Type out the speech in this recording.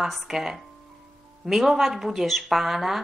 Láske. Milovať budeš Pána,